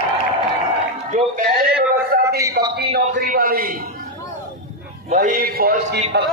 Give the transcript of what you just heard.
जो पहले व्यवस्था थी पक्की नौकरी वाली, वही फौज की।